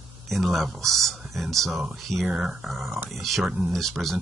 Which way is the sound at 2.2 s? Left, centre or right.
Centre.